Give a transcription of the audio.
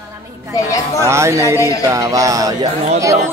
Ay, negrita, va. Ya, no.